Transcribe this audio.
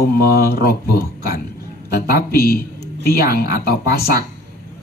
Merobohkan, tetapi tiang atau pasak.